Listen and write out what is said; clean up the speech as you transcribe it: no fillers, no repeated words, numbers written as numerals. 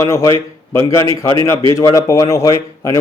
હોય, બંગાળની ખાડીના ભેજવાળા પવનો હોય અને